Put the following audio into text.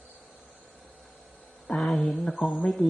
ตาเห็นของไม่ดี